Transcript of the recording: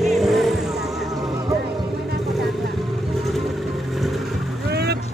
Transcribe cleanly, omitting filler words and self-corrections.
ได้ทิ้งไว้หน้าโกดังล่ะ